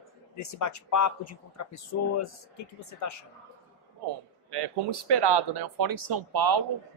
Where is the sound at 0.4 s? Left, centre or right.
Left.